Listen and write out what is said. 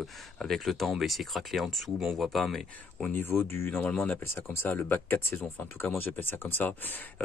avec le temps, ben, il s'est craquelé en dessous, bon, on voit pas, mais au niveau du, normalement on appelle ça comme ça, le bac 4 saisons, enfin en tout cas moi j'appelle ça comme ça.